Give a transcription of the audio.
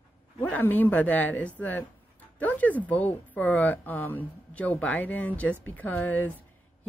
What I mean by that is that don't just vote for Joe Biden just because